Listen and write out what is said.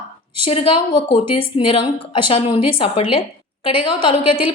शिरगाव व कोतीज निरंक अशा नोंदी सापडल्यात. कडेगाव तालुक्यातील.